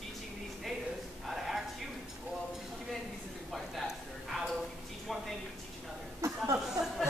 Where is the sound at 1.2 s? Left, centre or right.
Centre.